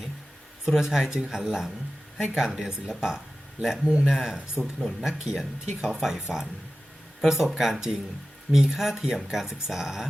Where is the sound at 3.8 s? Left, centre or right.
Right.